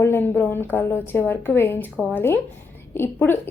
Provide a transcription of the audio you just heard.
Golden brown colour వచ్చే వరకు వేయించుకోవాలి. ఇప్పుడు.